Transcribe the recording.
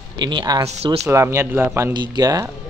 Ini Asus RAM-nya 8 GB.